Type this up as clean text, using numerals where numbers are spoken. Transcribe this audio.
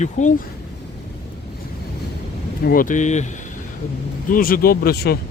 U-Haul. От, і дуже добре, що